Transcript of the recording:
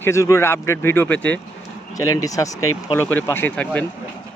খেজুর গুড়ের update video পেতে চ্যানেলটি সাবস্ক্রাইব, ফলো করে পাশেই থাকবেন।